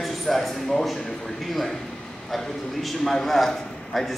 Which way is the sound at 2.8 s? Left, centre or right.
Centre.